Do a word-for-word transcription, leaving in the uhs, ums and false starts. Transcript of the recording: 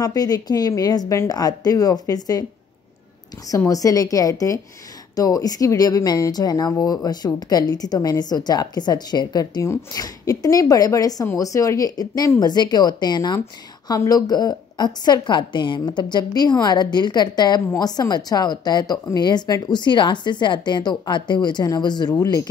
यहाँ पे देखें, ये मेरे हस्बैंड आते हुए ऑफिस से समोसे लेके आए थे, तो इसकी वीडियो भी मैंने जो है ना वो शूट कर ली थी, तो मैंने सोचा आपके साथ शेयर करती हूँ। इतने बड़े बड़े समोसे और ये इतने मज़े के होते हैं ना, हम लोग अक्सर खाते हैं। मतलब जब भी हमारा दिल करता है, मौसम अच्छा होता है, तो मेरे हस्बैंड उसी रास्ते से आते हैं, तो आते हुए जो है ना वो ज़रूर लेके।